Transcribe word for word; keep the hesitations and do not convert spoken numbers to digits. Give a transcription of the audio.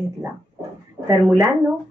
घेतला. तर मुलांनो.